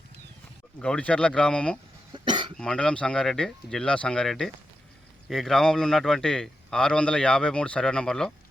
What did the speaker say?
గౌడిచర్ల గ్రామము, మండలం సంగారెడ్డి, జిల్లా సంగారెడ్డి. ఈ గ్రామంలో ఉన్నటువంటి 653 సర్వే నంబర్లో